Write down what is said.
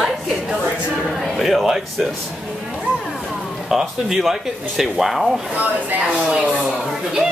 Like it, don't you? Leah likes this. Yeah. Austin, do you like it? You say wow? Oh, it's Ashley's.